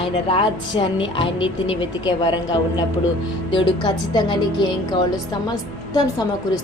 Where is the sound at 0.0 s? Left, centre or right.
Left.